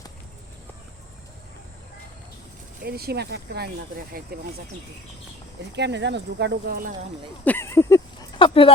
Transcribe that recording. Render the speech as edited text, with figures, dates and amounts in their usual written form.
এই সীমা টাটকা রান্না করে খাইতে মজা কিন্তু। এটা কেমনে জানো, ডুকা ডুকা ওলা রান্না। আপনি।